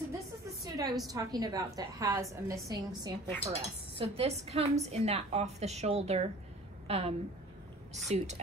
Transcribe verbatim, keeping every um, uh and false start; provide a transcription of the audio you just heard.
So this is the suit I was talking about that has a missing sample for us. So this comes in that off the shoulder um, suit.